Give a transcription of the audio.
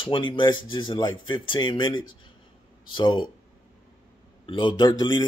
20 messages in like 15 minutes. So Lil Durk deleted.